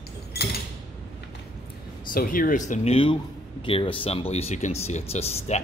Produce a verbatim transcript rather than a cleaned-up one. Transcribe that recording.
So here is the new gear assembly. As you can see, it's a step.